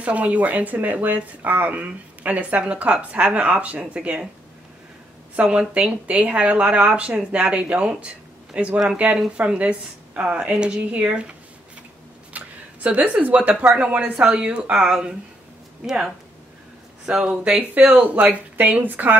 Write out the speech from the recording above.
Someone you were intimate with, and the Seven of Cups, having options again. Someone think they had a lot of options, now they don't, is what I'm getting from this energy here. So this is what the partner want to tell you. Yeah. So they feel like things kind